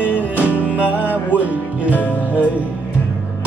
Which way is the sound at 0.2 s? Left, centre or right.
Right.